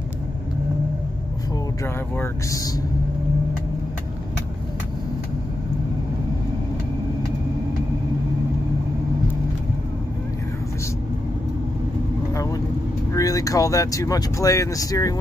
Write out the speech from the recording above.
Full drive works. You know, this, I wouldn't really call that too much play in the steering wheel.